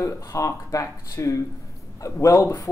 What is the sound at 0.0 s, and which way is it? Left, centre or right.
Speech, left.